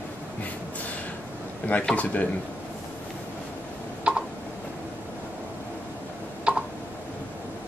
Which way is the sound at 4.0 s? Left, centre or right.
Centre.